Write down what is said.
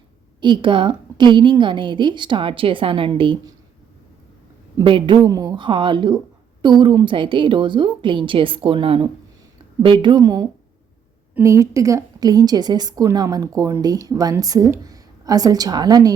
ఇక క్లీనింగ్ అనేది స్టార్ట్ చేశానండి. Bedroom, hall, 2 rooms అయితే ఈరోజు క్లీన్ చేసుకున్నాను. బెడ్రూము నీట్గా క్లీన్ చేసేసుకున్నామనుకోండి వన్స్, అసలు చాలా.